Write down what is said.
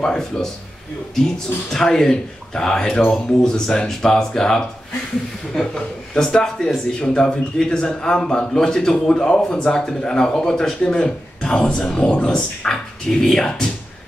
Vorbeifloss. Die zu teilen, da hätte auch Moses seinen Spaß gehabt. Das dachte er sich und da vibrierte sein Armband, leuchtete rot auf und sagte mit einer Roboterstimme: Pause-Modus aktiviert.